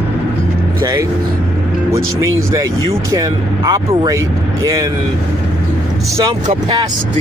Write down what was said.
Okay? Which means that you can operate in some capacity.